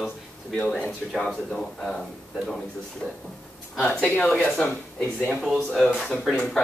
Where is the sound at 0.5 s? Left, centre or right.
Centre.